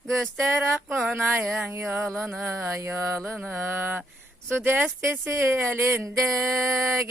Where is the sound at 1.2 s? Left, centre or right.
Right.